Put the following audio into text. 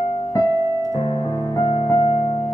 (no speech)